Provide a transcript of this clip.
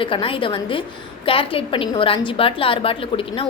இருக்கேன்னா இதை வந்து கேல்குலேட் பண்ணிக்கணும். ஒரு 5 பாட்டில் 6 பாட்டில் குடிக்கணும்னா.